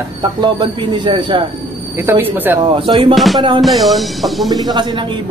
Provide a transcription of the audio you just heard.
Tacloban finisher siya. Ito mismo, sir. Oh, so yung mga panahon na yon, pag bumili ka kasi ng ibon,